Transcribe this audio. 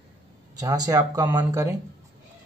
जहाँ से आपका मन करे।